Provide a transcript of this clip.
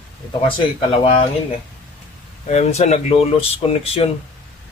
Ito kasi kalawangin eh. Kaya minsan naglo-lose connection.